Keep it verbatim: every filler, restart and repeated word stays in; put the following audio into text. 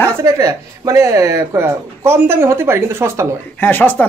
আছে না একটা, মানে কম দামি হতে পারে কিন্তু সস্তা নয়। হ্যাঁ, সস্তা।